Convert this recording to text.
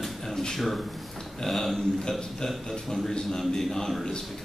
And I'm sure that's one reason I'm being honored is because.